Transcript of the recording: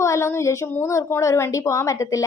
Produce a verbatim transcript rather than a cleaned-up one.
പോകാമല്ലോ എന്ന് വിചാരിച്ചു. മൂന്ന് പേർക്കും കൂടെ ഒരു വണ്ടി പോകാൻ പറ്റത്തില്ല.